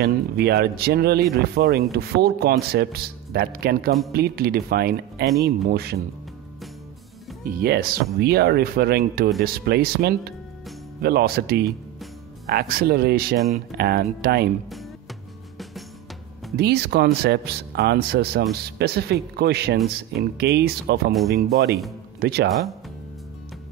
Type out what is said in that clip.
We are generally referring to four concepts that can completely define any motion. Yes, we are referring to displacement, velocity, acceleration, and time. These concepts answer some specific questions in case of a moving body, which are: